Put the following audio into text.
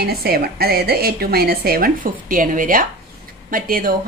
Minus A1, അതായത് A2 minus A1 50 ആണ് വരിക. മറ്റേതോ?